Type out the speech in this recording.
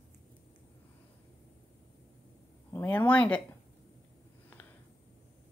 Let me unwind it.